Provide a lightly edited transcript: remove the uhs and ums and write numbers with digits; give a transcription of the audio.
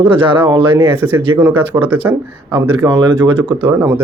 বন্ধুরা, যারা অনলাইনে এসএসের যে কোনো কাজ করাতে চান, আমাদেরকে অনলাইনে যোগাযোগ করতে পারেন। আমাদের।